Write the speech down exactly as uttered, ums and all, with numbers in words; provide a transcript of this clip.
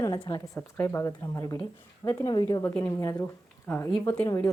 ನನ್ನ ಚಾನಲ್ಗೆ ಸಬ್ಸ್ಕ್ರೈಬ್ ಆಗೋದನ್ನ ಮರಿಬೇಡಿ. ಇವತ್ತಿನ ವೀಡಿಯೋ ಬಗ್ಗೆ ನಿಮಗೇನಾದರೂ ಇವತ್ತಿನ ವೀಡಿಯೋ.